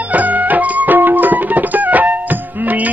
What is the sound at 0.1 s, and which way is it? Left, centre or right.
Music, right.